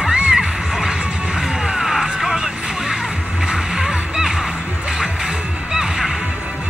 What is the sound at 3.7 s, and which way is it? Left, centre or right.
Music, centre.